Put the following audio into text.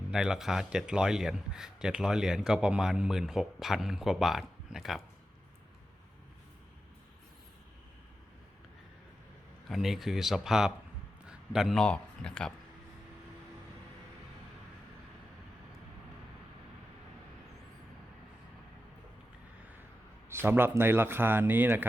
ในราคา 700 เหรียญ 700 เหรียญก็ประมาณ 16,000 กว่าบาทนะครับ อันนี้คือสภาพด้านนอกนะครับ สำหรับในราคานี้นะครับ